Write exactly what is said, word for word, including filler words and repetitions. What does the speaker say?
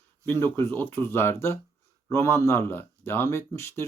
bin dokuz yüz otuzlarda romanlarla devam etmiştir.